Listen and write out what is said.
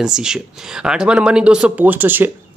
છે. આઠમા નંબરની દોસ્તો પોસ્ટ છે.